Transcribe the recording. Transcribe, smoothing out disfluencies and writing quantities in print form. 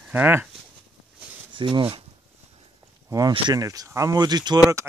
ჰა? ზემო ვამშვენებთ. ამოვედით თუ არა.